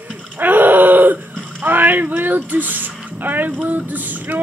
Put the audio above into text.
I will destroy.